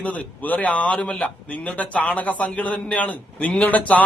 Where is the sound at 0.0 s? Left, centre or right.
Left.